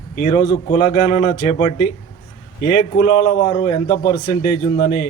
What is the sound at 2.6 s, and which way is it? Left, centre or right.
Speech, left.